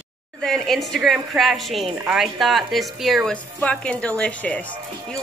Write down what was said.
Then Instagram crashing, I thought this beer was fucking delicious. You